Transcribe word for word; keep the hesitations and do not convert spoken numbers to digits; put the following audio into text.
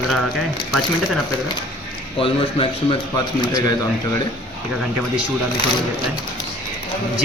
पंधरा काय पाच मिनिटं आहे ना आपल्याकडं? Almost max to max पाच मिनिटं आहेत आमच्याकडे. एका घंट्यामध्ये शूट आम्ही करून घेतलाय.